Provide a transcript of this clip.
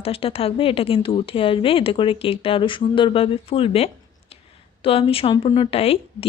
বাতাসটা থাকবে এটা কিন্তু উঠে আসবে, এতে করে কেকটা আরও সুন্দরভাবে ফুলবে। তো আমি সম্পূর্ণটাই।